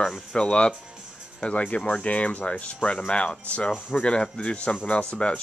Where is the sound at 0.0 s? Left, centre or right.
Centre.